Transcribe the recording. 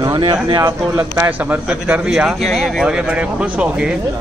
उन्होंने अपने आप को लगता है समर्पित कर दिया और ये बड़े खुश हो गए।